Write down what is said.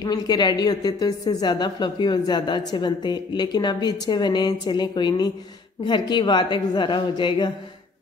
मिल के रेडी होते तो इससे ज़्यादा फ्लफ़ी और ज़्यादा अच्छे बनते, लेकिन अभी अच्छे बने हैं, चलें कोई नहीं, घर की बात है, गुजारा हो जाएगा।